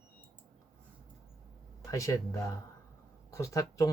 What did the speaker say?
파셔야 된다. 코스닥.